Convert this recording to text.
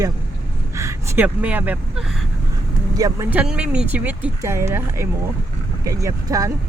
เหยียบแม่แบบ เหยียบเหมือนฉันไม่มีชีวิตจิตใจนะไอ้หมูแกเหยียบฉัน